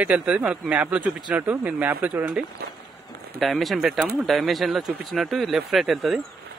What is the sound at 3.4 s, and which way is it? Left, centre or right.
Speech, centre.